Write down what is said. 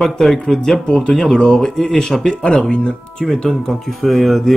Pacte avec le diable pour obtenir de l'or et échapper à la ruine. Tu m'étonnes quand tu fais des